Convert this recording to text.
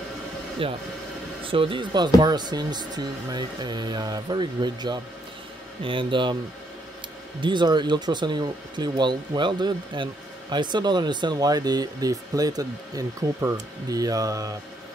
Yeah, so these bus bars seems to make a very great job, and these are ultrasonically welded, and I still don't understand why they've plated in copper the